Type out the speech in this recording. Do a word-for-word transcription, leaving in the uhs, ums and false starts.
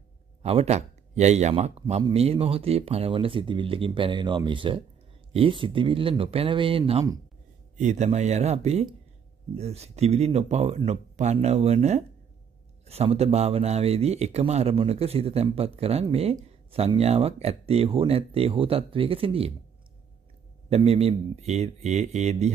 අවටක් යයි යමක් මම මේ මොහොතේ පනවන සිතිවිල්ලකින් පැනවෙනවා මිස ඒ සිතිවිල්ල නොපැනවේ නම් ඒ තමයි අර අපේ සිතිවිලි නොපනවන සමත භාවනාවේදී එකම අරමුණක සිත තැම්පත් කරන් මේ සංඥාවක් ඇත්තේ හෝ නැත්තේ හෝ තත්වයක සිඳීම. දැන් මේ මේ ඒ ඒ ඒ.